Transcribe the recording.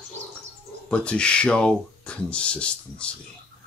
But to show consistency.